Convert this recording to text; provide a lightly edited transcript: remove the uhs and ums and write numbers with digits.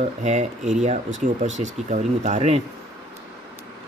है एरिया उसके ऊपर से इसकी कवरिंग उतार रहे हैं।